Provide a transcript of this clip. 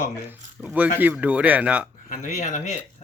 เบิ่งคลิปดูเด้อเนาะ หันมาพี่หันมาพี่